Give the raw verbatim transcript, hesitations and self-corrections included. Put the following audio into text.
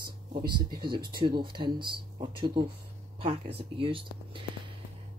Obviously because it was two loaf tins or two loaf packets that we used.